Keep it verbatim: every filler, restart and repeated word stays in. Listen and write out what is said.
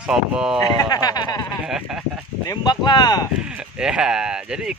Sombong. Nembak lah. Ya, jadi